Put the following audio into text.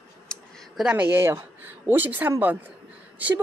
그 다음에 얘요. 53번.